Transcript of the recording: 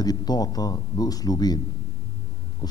دي بتعطى بأسلوبين.